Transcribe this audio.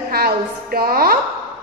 House top.